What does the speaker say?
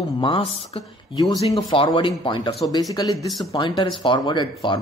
Mask using a forwarding pointer. So basically this pointer is forwarded.